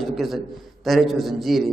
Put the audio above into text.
تہرے چو زنجیرے۔